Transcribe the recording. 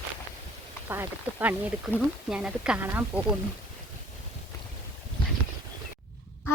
പാടത്ത് പണിയെടുക്കുന്നു, ഞാനത് കാണാൻ പോകുന്നു.